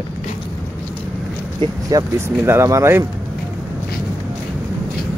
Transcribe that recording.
Oke, siap. Bismillahirrahmanirrahim.